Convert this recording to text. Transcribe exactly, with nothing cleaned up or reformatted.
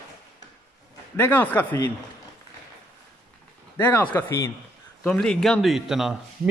Det är ganska fint. Det är ganska fint. De liggande ytorna.